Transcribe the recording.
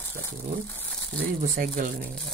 Sudah turun. Jadi bersegel ini.